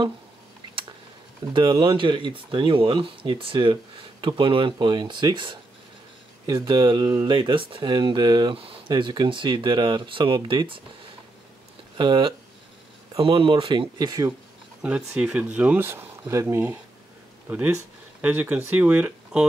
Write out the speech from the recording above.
The launcher, it's the new one. It's 2.1.6 is the latest, and as you can see there are some updates. And one more thing, if you, let's see if it zooms. Let me do this. As you can see, we're on